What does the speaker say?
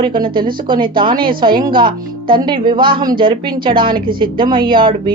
కోరికను తెలుసుకొని తానే స్వయంగా తండ్రి వివాహం జరిపించడానికి సిద్ధమయ్యాడు.